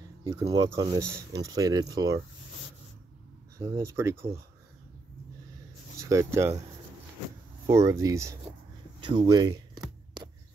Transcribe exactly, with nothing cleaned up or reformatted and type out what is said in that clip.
You can walk on this inflated floor. So that's pretty cool. It's got uh, four of these two-way.